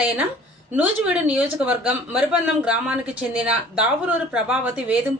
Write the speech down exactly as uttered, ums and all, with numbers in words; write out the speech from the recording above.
అయిన నూజివీడు నియోజకవర్గం మరిబందం గ్రామానికి చెందిన దావులూరు ప్రభావతి వేధింపు.